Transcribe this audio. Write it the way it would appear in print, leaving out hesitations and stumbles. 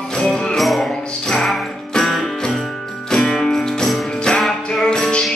For the longest time. And I've done the